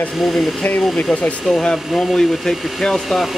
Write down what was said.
Moving the table because I still have, normally you would take your tailstock